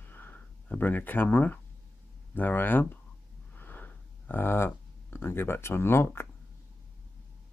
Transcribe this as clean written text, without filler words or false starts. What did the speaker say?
I bring a camera. There I am. And go back to unlock.